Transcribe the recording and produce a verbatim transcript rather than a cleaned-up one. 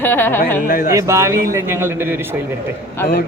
അപ്പൊ എല്ലാവിധ ഈ ഭാവിയിൽ ഞങ്ങൾ രണ്ടുപേരും ഒരു ഷോയിൽ വരട്ടെ.